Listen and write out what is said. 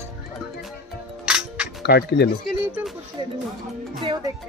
काट के ले लो। इसके लिए चल कुछ ले लो, सेव देखते।